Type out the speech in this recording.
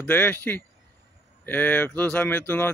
Nordeste, o cruzamento do Nordeste.